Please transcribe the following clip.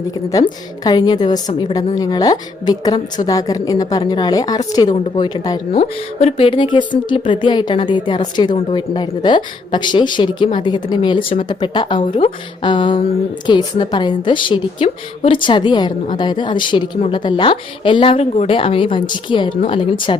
വന്നിരിക്കുന്നത്. കഴിഞ്ഞ ദിവസം ഇവിടെ നിന്ന് ഞങ്ങൾ വിക്രം സുധാകരൻ എന്ന് പറഞ്ഞൊരാളെ അറസ്റ്റ് ചെയ്ത് കൊണ്ടുപോയിട്ടുണ്ടായിരുന്നു. ഒരു പീഡന കേസിൽ പ്രതിയായിട്ടാണ് അദ്ദേഹത്തെ അറസ്റ്റ് ചെയ്ത് കൊണ്ടുപോയിട്ടുണ്ടായിരുന്നത്. പക്ഷേ ശരിക്കും അദ്ദേഹത്തിന്റെ മേലെ ചുമത്തപ്പെട്ട ആ ഒരു കേസ് എന്ന് പറയുന്നത് ശരിക്കും ഒരു ചതിയായിരുന്നു. അതായത് അത് ശരിക്കുമുള്ളതല്ല, എല്ലാവരും കൂടെ അവനെ വഞ്ചിക്കുകയായിരുന്നു, അല്ലെങ്കിൽ ചതി.